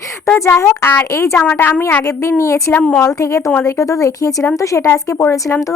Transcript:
তো যাই হোক, আর এই জামাটা আমি আগের দিন নিয়েছিলাম মল থেকে, তোমাদেরকে তো দেখিয়েছিলাম, তো সেটা আজকে পরেছিলাম। তো।